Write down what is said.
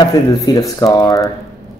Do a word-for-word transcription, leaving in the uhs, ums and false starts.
After the defeat of Scar.